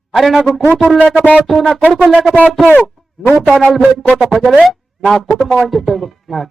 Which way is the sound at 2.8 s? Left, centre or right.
Centre.